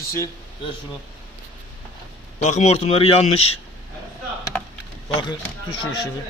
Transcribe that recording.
Ver şunu. Bakım hortumları yanlış. Bakın tut şu işi bir.